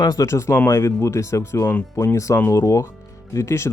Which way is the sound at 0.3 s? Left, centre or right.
Left.